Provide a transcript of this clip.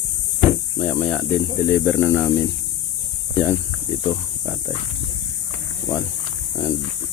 Maya-maya din, deliver na namin. Yan, dito, katay. One. And